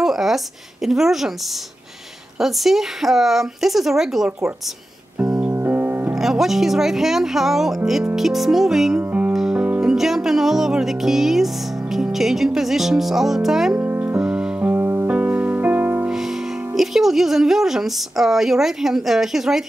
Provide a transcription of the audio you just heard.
Us inversions. Let's see, this is a regular chords. And watch his right hand, how it keeps moving and jumping all over the keys, changing positions all the time. If he will use inversions, his right